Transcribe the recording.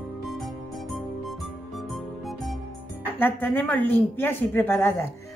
Las tenemos limpias y preparadas.